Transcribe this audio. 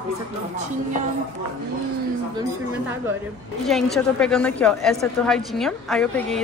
Essa tortinha. Vamos experimentar agora. Gente, eu tô pegando aqui, ó, essa torradinha. Aí eu peguei